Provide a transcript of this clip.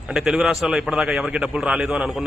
అంటే తెలుగు రాష్ట్రాల్లో ఇప్పటిదాకా ఎవరికి డబ్బులు రాలేదు అని అనుకున్నారు.